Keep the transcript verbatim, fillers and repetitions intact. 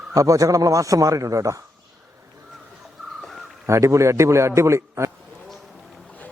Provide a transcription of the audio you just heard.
അപ്പോൾ ഞങ്ങൾ നമ്മളെ മാസ്റ്റർ മാറിയിട്ടുണ്ട് കേട്ടോ. അടിപൊളി, അടിപൊളി, അടിപൊളി.